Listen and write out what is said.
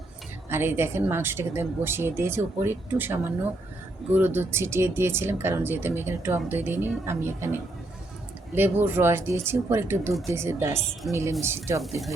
আর এই দেখেন মাংসটা কিন্তু আমি বসিয়ে দিয়েছি, উপরে একটু সামান্য গুঁড়ো দুধ ছিটিয়ে দিয়েছিলাম, কারণ যেহেতু আমি এখানে টক দই দিইনি, আমি এখানে লেবুর রস দিয়েছি, উপরে একটু দুধ দিয়েছি, ব্যাস মিলেমিশে টক দই হয়ে।